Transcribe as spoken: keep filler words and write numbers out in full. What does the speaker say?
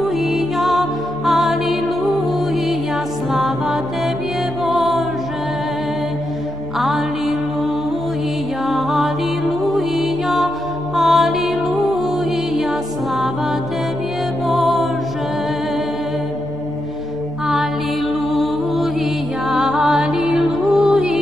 Алілуя, слава Тебі, Боже. Алілуя, алілуя, алілуя, слава Тебі, Боже. Алілуя, алілуя.